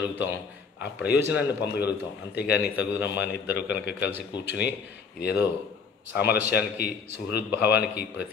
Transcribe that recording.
ఆ ప్రయోజనాన్ని పొందగలుగుతాం. అంతేగాని తగుదనమ్మా అని ఇద్దరు కనుక కలిసి కూర్చుని ఇదేదో సామరస్యానికి సుహృద్భావానికి ప్రతి.